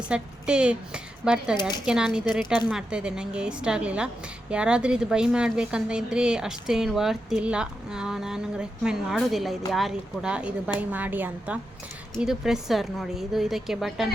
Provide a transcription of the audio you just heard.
ಸಟ್ಟೆ ಬರ್ತದೆ. ಅದಕ್ಕೆ ನಾನು ಇದು ರಿಟರ್ನ್ ಮಾಡ್ತಾಯಿದ್ದೇನೆ, ನನಗೆ ಇಷ್ಟ ಆಗಲಿಲ್ಲ. ಯಾರಾದರೂ ಇದು ಬೈ ಮಾಡಬೇಕಂತ ಇದ್ದರೆ ಅಷ್ಟೇನು ವರ್ತ್ ಇಲ್ಲ. ನಾನು ರೆಕಮೆಂಡ್ ಮಾಡೋದಿಲ್ಲ ಇದು ಯಾರಿಗೂ ಕೂಡ ಇದು ಬೈ ಮಾಡಿ ಅಂತ. ಇದು ಪ್ರೆಸ್ಸರ್ ನೋಡಿ, ಇದು ಇದಕ್ಕೆ ಬಟನ್.